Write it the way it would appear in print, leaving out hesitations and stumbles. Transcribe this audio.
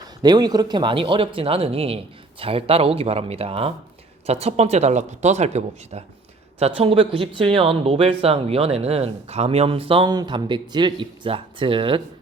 내용이 그렇게 많이 어렵진 않으니 잘 따라오기 바랍니다. 자, 첫 번째 단락부터 살펴봅시다. 자, 1997년 노벨상 위원회는 감염성 단백질 입자, 즉